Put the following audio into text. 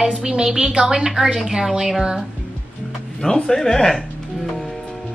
We may be going to urgent care later. Don't say that.